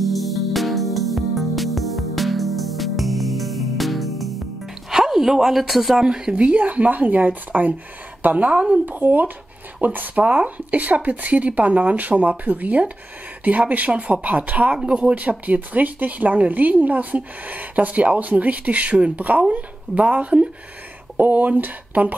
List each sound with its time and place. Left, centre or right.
0.0 s music: centre
4.9 s speech: centre
6.0 s speech: right
6.3 s speech: right